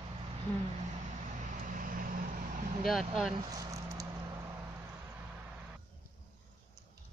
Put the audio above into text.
ยอดอ่อน